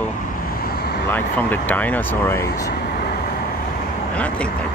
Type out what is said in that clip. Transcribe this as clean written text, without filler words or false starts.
Like from the dinosaur age. And I think that